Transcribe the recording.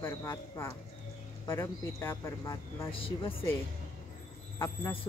परमात्मा, परमपिता परमात्मा शिव से अपना।